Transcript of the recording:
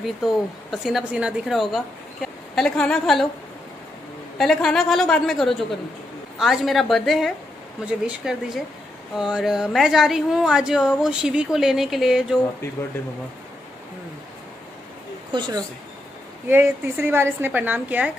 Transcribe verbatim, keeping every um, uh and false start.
अभी तो पसीना पसीना दिख रहा होगा। क्या पहले खाना खा लो, पहले खाना खा लो, बाद में करो जो करना। आज मेरा बर्थडे है, मुझे विश कर दीजिए। और मैं जा रही हूँ आज वो शिवी को लेने के लिए जो। हैप्पी बर्थडे मम्मा। खुश रहो। ये तीसरी बार इसने प्रणाम किया है।